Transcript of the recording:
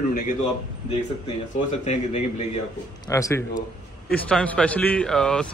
ढूंढेंगे तो आप देख सकते हैं, सोच सकते हैं कितने की मिलेगी आपको। ऐसे ही। तो इस टाइम स्पेशली।